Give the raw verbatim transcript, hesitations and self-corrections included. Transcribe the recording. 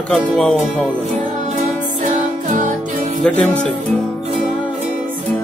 तूं हांव फावो. Let him sing.